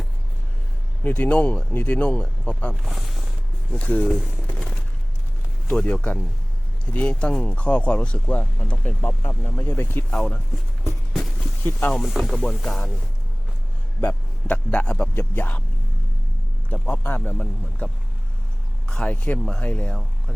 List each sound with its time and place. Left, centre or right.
1.0 s speech: left
2.7 s speech: centre
3.7 s speech: left
4.5 s a sound: centre
5.6 s speech: centre
11.1 s a sound: centre
11.6 s speech: left
11.9 s speech: centre
14.0 s speech: left
16.6 s speech: left
18.9 s speech: centre